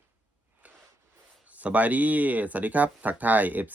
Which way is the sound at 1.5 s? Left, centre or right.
Right.